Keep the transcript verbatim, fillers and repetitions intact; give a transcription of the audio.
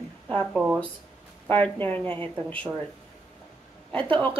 Tapos, partner niya itong short. Ito okay.